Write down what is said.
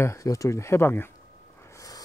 이쪽 이제 해방향.